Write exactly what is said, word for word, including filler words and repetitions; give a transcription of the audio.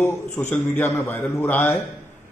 Social media में viral हो रहा है।